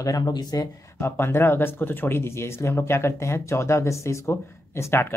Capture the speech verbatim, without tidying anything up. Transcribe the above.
अगर हम लोग इसे पंद्रह अगस्त को तो छोड़ ही दीजिए, इसलिए हम लोग क्या करते हैं, चौदह अगस्त से इसको स्टार्ट करते हैं।